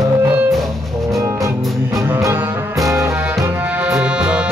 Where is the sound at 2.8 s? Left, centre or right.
Right.